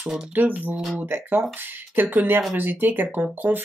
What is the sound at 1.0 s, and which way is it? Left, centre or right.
Speech, right.